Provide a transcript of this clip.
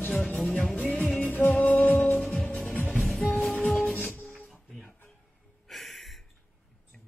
着同样的歌。好，等一下。